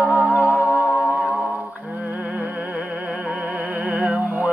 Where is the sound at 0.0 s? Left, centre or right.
Right.